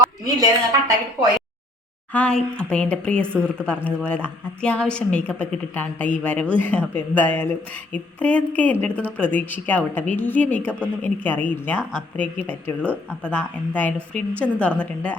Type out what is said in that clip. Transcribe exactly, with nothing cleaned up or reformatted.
ഇനിയില്ലേ, നിങ്ങൾ കട്ടാക്കിട്ട് പോയി. ഹായ്. അപ്പോൾ എന്റെ പ്രിയ സുഹൃത്ത് പറഞ്ഞതുപോലെ ദാ അത്യാവശ്യം മേക്കപ്പ് ഒക്കെ ഇട്ടിട്ടാണ് ട്ടോ ഈ വരവ്. അപ്പോൾ എന്തായാലും ഇത്രയൊക്കെ എന്റെ അടുത്തൊന്ന് പ്രതീക്ഷിക്കാവൂ കേട്ടോ. വലിയ മേക്കപ്പൊന്നും എനിക്കറിയില്ല, അത്രയൊക്കെ പറ്റുള്ളൂ. അപ്പോൾ ദാ എന്തായാലും ഫ്രിഡ്ജൊന്ന് തുറന്നിട്ടുണ്ട്.